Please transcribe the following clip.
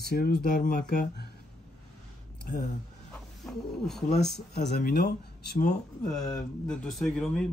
3 рӯз дар Макка. Хулас, аз ҳамино шумо, дӯстои гиромӣ.